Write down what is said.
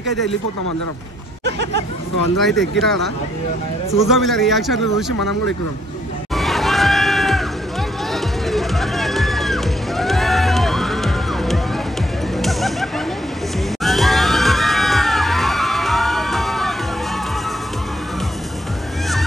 అయితే వెళ్ళిపోతున్నాం అందరం. సో అందరూ అయితే ఎక్కిరాడా, చూద్దాం ఇలా రియాక్షన్లు చూసి మనం కూడా ఎక్కుదాం.